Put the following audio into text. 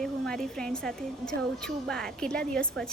હું મારી ફ્રેન્ડ સાથે જઉં છું બહાર કેટલા દિવસ પછી.